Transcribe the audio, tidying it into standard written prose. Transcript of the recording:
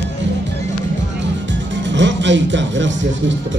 Ah, ahí está, gracias, justo.